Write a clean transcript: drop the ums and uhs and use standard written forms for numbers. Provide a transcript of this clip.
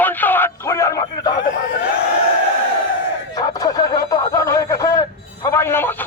ঘন্টা আটঘরিয়ার মাটিতে দাঁড়াতে পারবে না। সবশেষে যেহেতু আজান হয়ে গেছে, সবাই নামাজ।